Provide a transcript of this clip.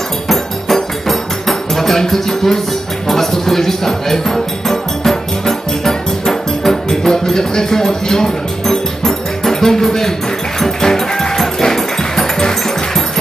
On va faire une petite pause, on va se retrouver juste après. On peut applaudir très fort au triangle. Bongo Band.